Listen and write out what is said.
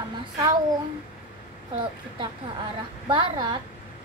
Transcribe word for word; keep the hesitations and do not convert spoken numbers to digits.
Saung. Kalau kita ke arah barat,